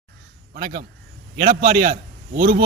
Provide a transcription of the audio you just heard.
வணக்கம். எடப்பாடியார்.